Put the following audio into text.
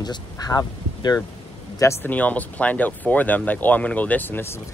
Just have their destiny almost planned out for them. Like, oh, I'm going to go this and this is what's